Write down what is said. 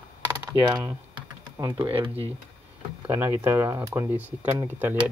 yang untuk LG, karena kita kondisikan, kita lihat.